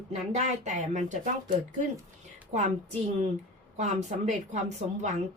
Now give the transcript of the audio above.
นั้นได้แต่มันจะต้องเกิดขึ้น ความจริง ความสำเร็จความสมหวัง